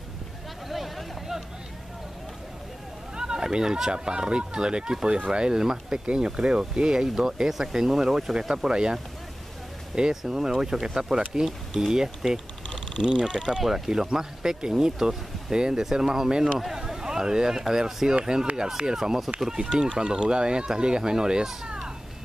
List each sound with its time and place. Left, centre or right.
0.7 s a sound: centre
3.2 s a sound: right
3.5 s speech: centre
5.6 s speech: centre
6.0 s speech: right
9.9 s speech: right
12.6 s a sound: left
13.6 s speech: centre
14.1 s speech: centre
16.5 s speech: centre
18.9 s speech: centre
19.5 s speech: right
21.6 s cat: right